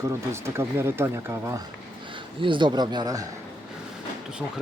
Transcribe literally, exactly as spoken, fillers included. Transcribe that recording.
Koron to jest taka w miarę tania kawa. Jest dobra w miarę. Tu są.